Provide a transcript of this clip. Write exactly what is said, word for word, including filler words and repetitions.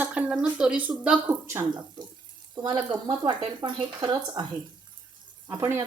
खाल्ला ना तरीसुद्धा खूप छान लागतो. तुम्हाला गंमत वाटेल पण हे खरंच आहे. आपण या.